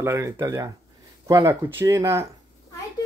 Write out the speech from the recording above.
Parlare in italiano. Qua la cucina.